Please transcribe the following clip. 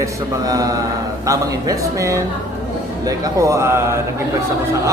Sa mga tamang investment. Like ako, nag-invest ako sa